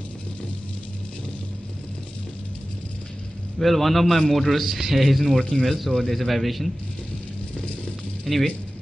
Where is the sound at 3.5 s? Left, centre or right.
Centre.